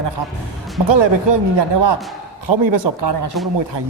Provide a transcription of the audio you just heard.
นะครับ มันก็เลยเป็นเครื่องยืนยันได้ว่าเขามีประสบการณ์ในการชกมวยไทย